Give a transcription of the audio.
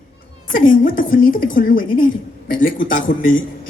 แสดงว่าแต่คนนี้ต้องเป็นคนรวยแน่ๆเลย แม่เล็กกูตาคนนี้